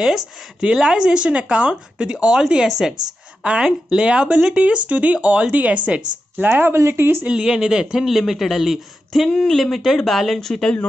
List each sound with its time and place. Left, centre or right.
0.6 s speech: centre
6.4 s speech: right
6.7 s speech: right
7.2 s a man's voice: centre